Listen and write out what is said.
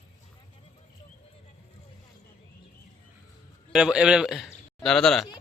এবারে দাঁড়া দাঁড়া।